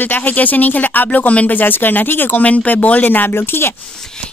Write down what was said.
है कैसे नहीं खेलता, आप लोग कमेंट पे जज करना, ठीक है। कमेंट पे बोल देना आप लोग, ठीक है।